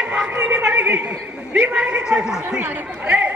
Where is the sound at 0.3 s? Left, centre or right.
Right.